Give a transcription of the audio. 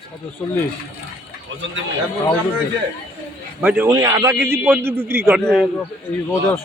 কত 40? ভাই, উনি আধা কেজি পর্যন্ত বিক্রি করেন। এই রোদের।